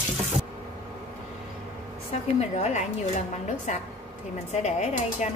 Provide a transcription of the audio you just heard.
Sau khi mình rửa lại nhiều lần bằng nước sạch thì mình sẽ để đây cho.